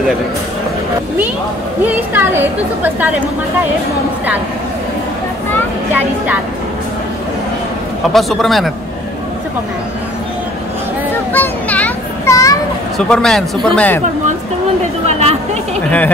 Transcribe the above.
झाले. मी निळी स्टार आहे, तू सुपरस्टार आहे, मम्मा काय आहे? Mom star, daddy star. पप्पा सुपरमॅन आहेत. Superman. Superman, Superman. Super monster म्हणते तुम्हाला.